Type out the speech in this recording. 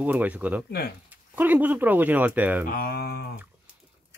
두 번인가 있었거든. 네. 그렇게 무섭더라고, 지나갈 때. 아.